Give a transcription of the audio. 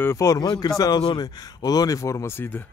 Forma Cristiano Odoni formasıydı.